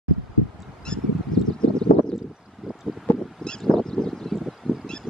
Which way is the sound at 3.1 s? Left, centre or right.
Left.